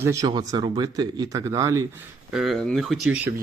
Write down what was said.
Для чого це робити і так далі. Не хотів, щоб